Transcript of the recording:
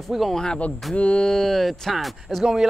We're gonna have a good time. It's gonna be